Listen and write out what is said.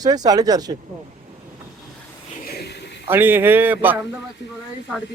450. हो. आणि हे अहमदाबादची बघा, ही.